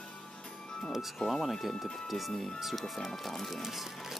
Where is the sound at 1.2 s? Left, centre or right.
Centre.